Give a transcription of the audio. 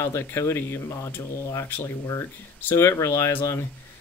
the Kodi module will actually work. So it relies on